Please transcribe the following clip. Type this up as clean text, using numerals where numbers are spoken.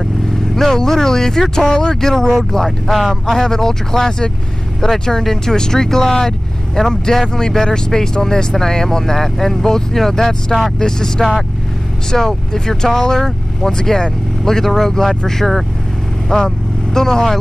No, literally, if you're taller, get a Road Glide. I have an Ultra Classic that I turned into a Street Glide, and I'm definitely better spaced on this than I am on that. And both, you know, that's stock, this is stock. So if you're taller, once again, look at the Road Glide for sure. Don't know how I